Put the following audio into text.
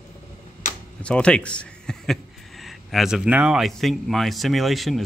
That's all it takes. As of now, I think my simulation